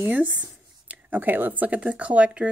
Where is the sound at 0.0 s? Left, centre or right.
Centre.